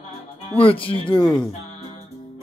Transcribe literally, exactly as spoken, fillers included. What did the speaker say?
What you doing?